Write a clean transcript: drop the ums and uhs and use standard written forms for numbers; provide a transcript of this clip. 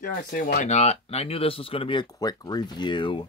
Dare I say why not? And I knew this was going to be a quick review.